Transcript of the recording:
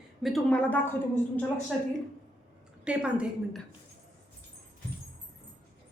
मी तुम्हाला दाखवते म्हणजे तुमच्या लक्षात येईल. टेप आणते एक मिनटं.